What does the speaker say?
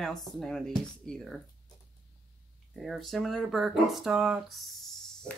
Pronounce the name of these either. They are similar to Birkenstocks.